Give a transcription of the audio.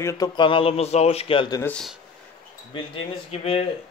YouTube kanalımıza hoş geldiniz. Bildiğiniz gibi